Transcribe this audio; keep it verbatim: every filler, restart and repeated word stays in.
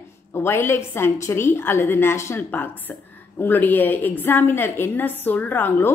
Wild life sanctuary அல்லது national parks. உங்களுடைய examiner என்ன சொல்கிறாங்களோ.